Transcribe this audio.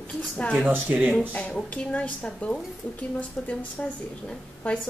O que nós queremos. O que não está bom, o que nós podemos fazer, né? Quais